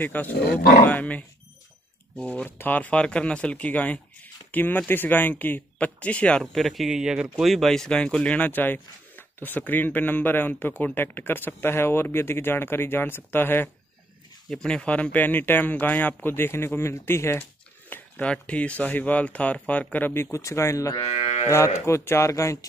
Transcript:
का स्लोप है गाय में और थार फारकर नस्ल की गाय। कीमत इस गाय की 25,000 रुपये रखी गई है। अगर कोई भाई इस गाय को लेना चाहे तो स्क्रीन पे नंबर है, उन पर कांटेक्ट कर सकता है और भी अधिक जानकारी जान सकता है। ये अपने फार्म पे एनी टाइम गाय आपको देखने को मिलती है। राठी, साहिवाल, थार फारकर। अभी कुछ गायें रात को 4 गायें।